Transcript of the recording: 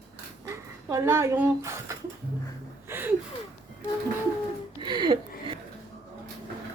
Wala, yung mukha ko.